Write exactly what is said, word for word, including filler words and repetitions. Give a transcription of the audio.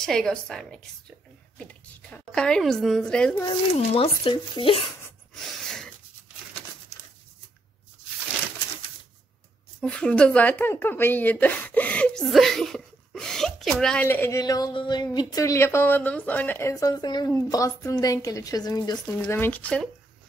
Şey göstermek istiyorum. Bir dakika. Bakar mısınız? Resmen bir masterpiece. Burada zaten kafayı yedim. Kübra ile Eceli olduğunu bir türlü yapamadım. Sonra en son seni bastım denk geldi çözüm videosunu izlemek için.